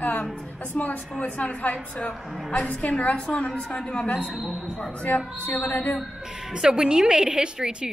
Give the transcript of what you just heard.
A smaller school, it's not as hype, so I just came to wrestle, and I'm just going to do my best and see what I do. So when you made history 2